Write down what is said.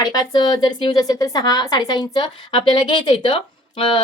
5.5 जर स्लीव्ज असेल तर 6, 6.5 इंच आपल्याला घ्यायचं इथं.